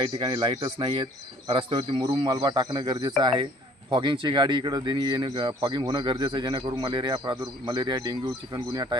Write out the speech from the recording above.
काही ठिकाणी लाईटच नाही आहेत. रस्त्यावरती मुरुम मलबा टाकणं गरजेचं आहे. फॉगिंगची गाडी इकडं देणे येणं, फॉगिंग होणं गरजेचं आहे, जेणेकरून malaria, dengue, chikungunya,